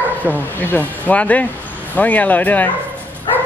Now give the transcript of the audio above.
Trời, bây giờ ngoan thế, nói nghe lời đây này.